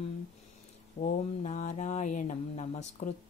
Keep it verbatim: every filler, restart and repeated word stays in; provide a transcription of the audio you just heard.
ఓం నారాయణం నమస్కృత్య.